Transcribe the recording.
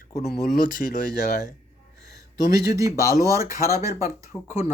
কোনো মূল্য ছিল এই জায়গায়? তুমি যদি ভালো আর খারাপের পার্থক্য না।